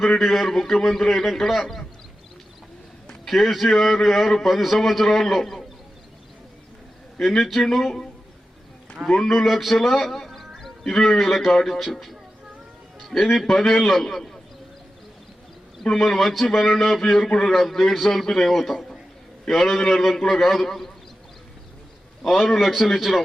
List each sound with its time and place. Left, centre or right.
0.2 s a man's voice: centre
0.6 s a man's voice: centre
3.2 s a man's voice: centre
7.2 s a man's voice: centre
9.0 s a man's voice: centre
9.3 s a man's voice: centre
13.2 s a man's voice: centre
14.0 s a man's voice: centre
16.0 s a man's voice: centre
17.0 s a man's voice: centre
17.5 s a man's voice: centre
22.3 s a man's voice: centre
22.5 s a man's voice: centre